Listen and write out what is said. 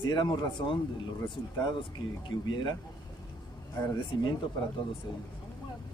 Diéramos razón de los resultados que hubiera, agradecimiento para todos ellos.